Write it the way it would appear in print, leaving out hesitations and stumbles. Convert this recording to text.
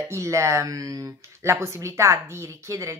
La possibilità di richiedere il